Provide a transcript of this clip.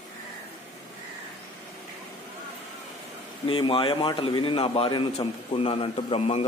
నీ మాయమాటలు విని నా భార్యను చంపుకున్నానంటూ బ్రహ్మంగారు.